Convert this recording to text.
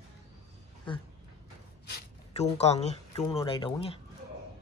Chuông còn nha, chuông đồ đầy đủ nha.